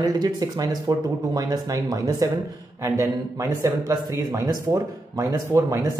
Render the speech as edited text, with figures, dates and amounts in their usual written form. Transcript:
Digit 6 minus 4 2, 2 minus 9 minus 7, and then minus 7 plus 3 is minus 4, minus 4 minus.